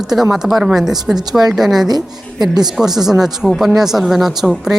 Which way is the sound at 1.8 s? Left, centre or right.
Right.